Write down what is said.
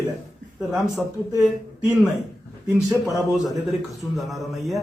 तर राम सातपुते 3 नाही 300 पराभव झाले तरी खचून जाणार नाहीये.